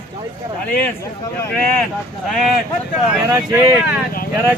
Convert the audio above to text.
40, 51, 60, 1300, 1300.